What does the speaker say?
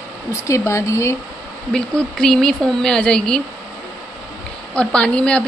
उसके बाद ये बिल्कुल क्रीमी फॉर्म में आ जाएगी और पानी में आप।